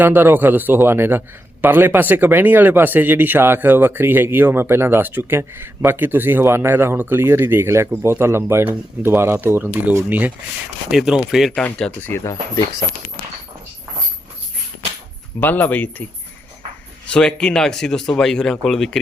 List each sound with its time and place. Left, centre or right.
0.0 s speech: right
10.9 s speech: centre
11.5 s speech: centre
11.9 s speech: left
12.2 s speech: left
15.4 s speech: left
17.1 s speech: centre